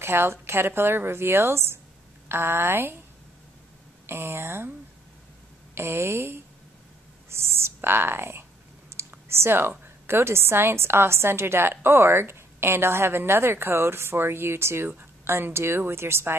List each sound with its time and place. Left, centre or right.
0.0 s a woman's voice: right
4.1 s a woman's voice: right
5.8 s a woman's voice: right
9.0 s clicking: right
9.3 s a woman's voice: right